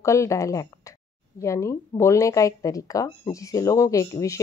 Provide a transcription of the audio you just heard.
Local dialect यानी बोलने का एक तरीका जिसे लोगों के एक विशेष।